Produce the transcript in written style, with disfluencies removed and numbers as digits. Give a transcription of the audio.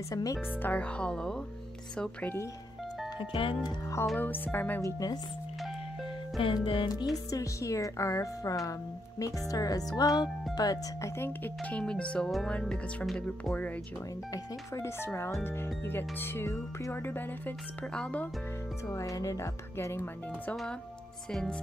It's a Makestar Holo, so pretty. Again, holos are my weakness. And then these two here are from Makestar as well, but I think it came with Zoa one because from the group order I joined. I think for this round you get 2 pre-order benefits per album, so I ended up getting Monday and Zoa since